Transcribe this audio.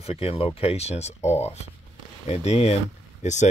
Locations off. And then it say